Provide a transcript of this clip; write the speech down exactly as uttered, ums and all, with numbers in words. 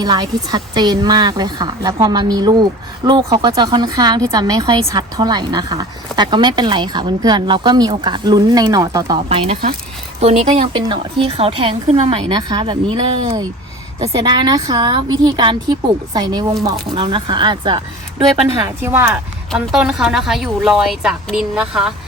ลายที่ชัดเจนมากเลยค่ะ แล้วพอมามีลูก ลูกเขาก็จะค่อนข้างที่จะไม่ค่อยชัดเท่าไหร่นะคะ แต่ก็ไม่เป็นไรค่ะเพื่อนๆ เราก็มีโอกาสลุ้นในหน่อต่อๆไปนะคะ ตัวนี้ก็ยังเป็นหน่อที่เขาแทงขึ้นมาใหม่นะคะ แบบนี้เลย แต่เสียดายนะคะ วิธีการที่ปลูกใส่ในวงบ่อของเรานะคะ อาจจะด้วยปัญหาที่ว่าลำต้นเขานะคะ อยู่ลอยจากดินนะคะ